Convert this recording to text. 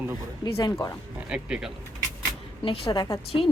Design করা। হ্যাঁ, একটাই কালার। নেক্সটটা দেখাচ্ছি।